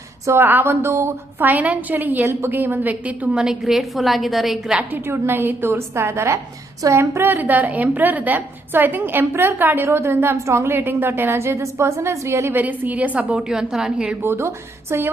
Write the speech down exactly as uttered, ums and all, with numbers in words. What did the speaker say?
So ಆ ಒಂದು financially ಹೆಲ್ಪ್ಗೆ ಈ ಒಂದು ವ್ಯಕ್ತಿ ತುಂಬಾನೇ ಗ್ರೇಟ್ಫುಲ್ ಆಗಿದ್ದಾರೆ, ಗ್ರಾಟಿಟ್ಯೂಡ್ ನ ಇಲ್ಲಿ ತೋರಿಸ್ತಾ ಇದ್ದಾರೆ. ಸೊ ಎಂಪ್ರರ್ ಇದ್ದಾರೆ, ಎಂಪ್ರರ್ ಇದೆ. So I think Emperor card ಇರೋದ್ರಿಂದ I'm strongly getting that energy. This person is really very serious about you ಅಂತ ನಾನು ಹೇಳ್ಬೋದು. ಸೊ.